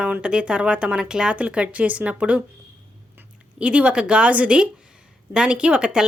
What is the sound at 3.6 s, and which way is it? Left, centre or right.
Speech, right.